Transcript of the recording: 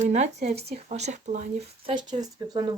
Руйнація всіх ваших планів. Все, що ви собі планували.